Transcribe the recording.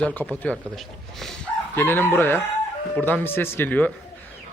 Güzel kapatıyor arkadaşlar. Gelelim buraya. Buradan bir ses geliyor.